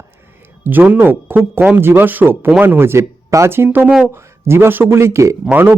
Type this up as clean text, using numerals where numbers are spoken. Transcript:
জন্য খুব কম জীবাশ্ম প্রমাণ হয়েছে। প্রাচীনতম জীবাশ্মগুলিকে মানব।